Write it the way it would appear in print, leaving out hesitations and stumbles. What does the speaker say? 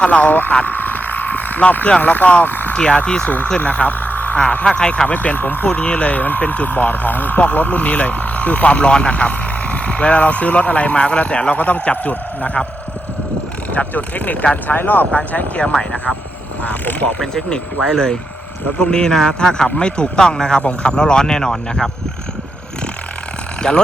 ถ้าเราอัด รอบเครื่องแล้วก็เกียร์ที่สูงขึ้นนะครับถ้าใครขับไม่เป็นผมพูดอย่างนี้เลย มันเป็นจุดบอดของพวกรถรุ่นนี้เลย คือความร้อนนะครับ เวลาเราซื้อรถอะไรมาก็แล้วแต่เราก็ต้องจับจุดนะครับ จับจุดเทคนิคการใช้รอบการใช้เกียร์ใหม่นะครับผมบอกเป็นเทคนิคไว้เลยรถพวกนี้นะ ถ้าขับไม่ถูกต้องนะครับ ผมขับแล้วร้อนแน่นอนนะครับ จะลด